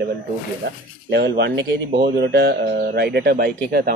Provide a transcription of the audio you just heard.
Level 2 කියලා. Level 1 එකේදී බොහෝ දුරට රයිඩර්ට බයික් එක.